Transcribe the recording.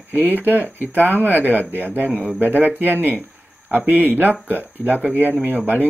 ඒක ඉතාම වැදගත් දෙයක්. දැන් වැදගත් කියන්නේ අපේ ඉලක්ක කියන්නේ මේ බලෙන්.